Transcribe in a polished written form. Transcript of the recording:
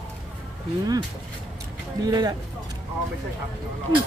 ดีเลยแหละ อ๋อไม่ใช่ครับ